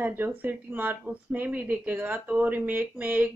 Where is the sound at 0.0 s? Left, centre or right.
Right.